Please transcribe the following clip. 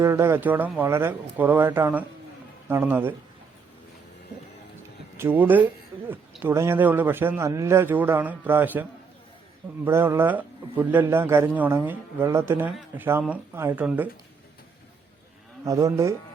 കച്ചവടം വളരെ കുറവായിട്ടാണ് നടന്നത്. ചൂട് തുടങ്ങിയതേ ഉള്ളൂ, പക്ഷേ നല്ല ചൂടാണ് ഇപ്രാവശ്യം. ഇവിടെയുള്ള പുല്ലെല്ലാം കരിഞ്ഞുണങ്ങി വെള്ളത്തിന് ക്ഷാമം ആയിട്ടുണ്ട്. അതുകൊണ്ട്.